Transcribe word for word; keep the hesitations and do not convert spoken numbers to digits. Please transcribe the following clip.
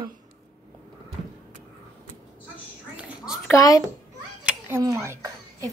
Subscribe and like.